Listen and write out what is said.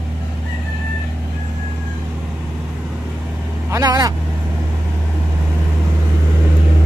Ana, ana.